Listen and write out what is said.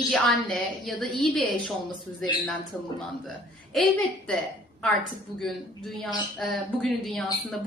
Bir anne ya da iyi bir eş olması üzerinden tanımlandı. Elbette artık bugünün dünyasında.